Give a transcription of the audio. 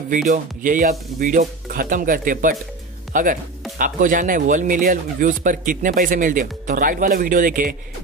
Video यही आप video ख़त्म करते हैं। बट अगर आपको जानना है 1 मिलियन व्यूज़ पर कितने पैसे मिलते हैं तो राइट वाला वीडियो देखे।